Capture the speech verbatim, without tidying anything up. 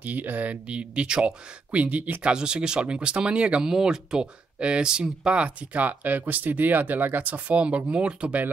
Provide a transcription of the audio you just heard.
Di, eh, di, di ciò. Quindi il caso si risolve in questa maniera molto eh, simpatica, eh, questa idea della ragazza Fomor, molto bella.